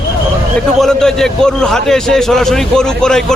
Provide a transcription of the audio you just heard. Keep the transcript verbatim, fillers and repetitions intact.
একটু বলেন তো, এই যে গরুর হাটে এসে সরাসরি গরু ক্রয়।